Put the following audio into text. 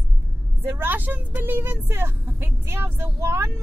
The Russians believe in the idea of the one.